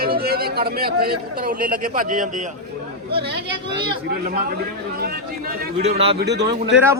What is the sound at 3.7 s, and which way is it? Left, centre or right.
Speech, centre.